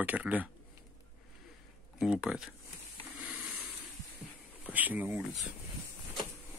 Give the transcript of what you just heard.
Кирля лупает. Пошли на улицу.